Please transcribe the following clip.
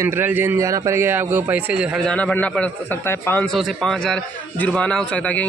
Central jail जाना पड़ेगा, आपको पैसे हर्जाना भरना पड़ सकता है, 500 से 5000 जुर्माना हो सकता है।